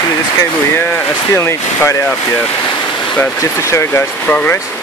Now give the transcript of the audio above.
This cable here, I still need to tidy up here, but just to show you guys the progress.